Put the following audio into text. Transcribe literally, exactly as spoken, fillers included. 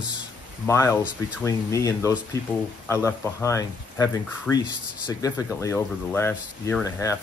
Miles between me and those people I left behind have increased significantly over the last year and a half.